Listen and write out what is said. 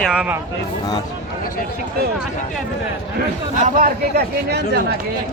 আবার কে কিনে আনছে নাকি?